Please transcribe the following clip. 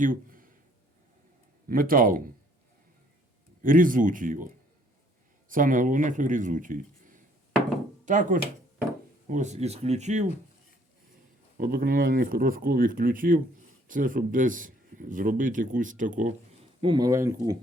Метал різучий. Саме головне, що різучий. Також ось із ключів, обикновених рожкових ключів, це щоб десь зробити якусь таку, ну, маленьку.